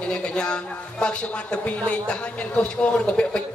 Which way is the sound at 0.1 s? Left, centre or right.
Centre.